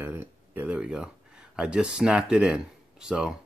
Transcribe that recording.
Yeah, there we go. I just snapped it in. So.